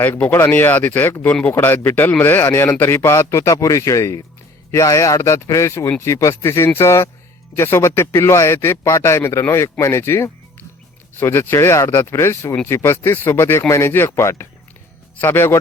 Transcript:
हा एक बोकड आणि या आधीचा एक, दोन बोकड आहेत बिटलमध्ये. आणि यानंतर ही पहा तोतापुरी शेळी. ही आहे 8 दात फ्रेश, उंची 35 इंच. ज्यासोबत ते पिल्लो आहे ते पाट आहे मित्रांनो, 1 महिन्याची. सोजत शेळी, 8 दात फ्रेश, उंची 35, सोबत 1 महिन्याची एक पाट. साब्या.